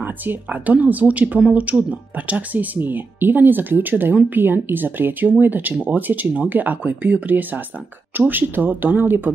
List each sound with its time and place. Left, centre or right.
0.0 s speech: right